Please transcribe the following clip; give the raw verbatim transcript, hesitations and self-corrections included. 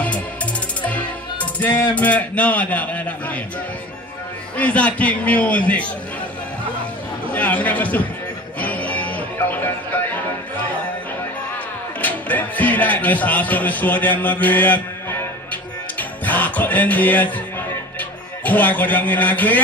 Them, no, that, that, that name. Is a King Music. Yeah, I never saw. Feel like no star, so me show them a brave. Talk up them days. Who I go down in a grave.